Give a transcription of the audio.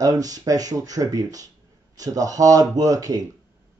Own special tribute to the hard-working,